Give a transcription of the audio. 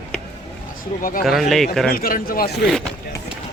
वासरू बघा. करंट लय, करंट. करंटचं वासरू आहे.